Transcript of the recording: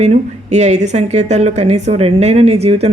విను. ఈ 5 సంకేతాల్లో కనీసం రెండైనా నీ జీవితంలో.